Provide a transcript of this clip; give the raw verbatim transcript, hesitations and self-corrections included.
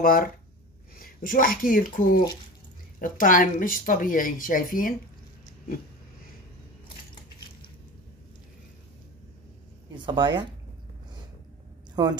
وشو احكي لكم، الطعم مش طبيعي. شايفين صبايا هون.